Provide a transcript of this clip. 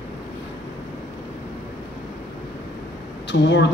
Toward